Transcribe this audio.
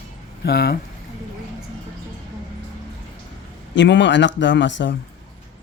Ha? Kaluoy man sa kuko. Imong mga anak da masa.